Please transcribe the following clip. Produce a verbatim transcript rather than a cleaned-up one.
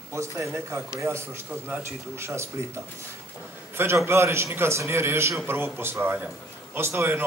Postaje nekako jasno što znači duša Splita. Feđa Klarić nikad se nije riješio prvog poslanja. Ostao je.